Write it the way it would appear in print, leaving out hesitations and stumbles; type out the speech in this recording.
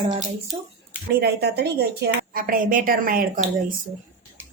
દઈશું. આપણી રાઈ તતડી ગઈ છે, આપણે બેટરમાં એડ કરી દઈશું.